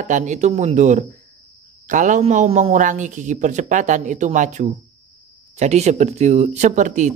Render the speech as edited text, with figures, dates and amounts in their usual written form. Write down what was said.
Itu mundur. Kalau mau mengurangi gigi percepatan itu maju. Jadi seperti.